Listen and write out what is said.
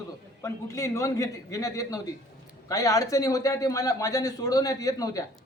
होतो, पण कुठलीही नोंद घेण्यात येत नव्हती. काही अडचणी होत्या, ते मला माझ्याने सोडवण्यात येत नव्हत्या.